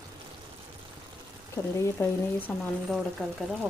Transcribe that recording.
కింద పైన సమానంగా ఉడకాలి కదా.